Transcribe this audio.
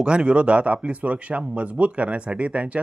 दोघांविरोधात आपली सुरक्षा मजबूत करण्यासाठी त्यांच्या.